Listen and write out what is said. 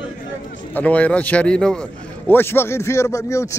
الويرة شارينه واش باغيين فيه 490.